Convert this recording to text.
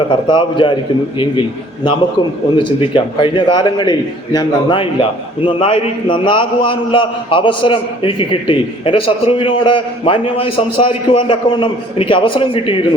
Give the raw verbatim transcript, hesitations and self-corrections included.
കർത്താവ് വിചാരിക്കുന്നു എങ്കിൽ നമുക്കും ഒന്ന് ചിന്തിക്കാം. കഴിഞ്ഞ കാലങ്ങളിൽ ഞാൻ നന്നായില്ല, ഒന്ന് നന്നായി നന്നാകുവാനുള്ള അവസരം എനിക്ക് കിട്ടി. എന്റെ ശത്രുവിനോട് മാന്യമായി സംസാരിക്കുവാൻ തക്കവണ്ണം എനിക്ക് അവസരം കിട്ടിയിരുന്നു.